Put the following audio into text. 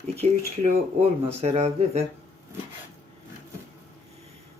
2-3 kilo olmaz herhalde de.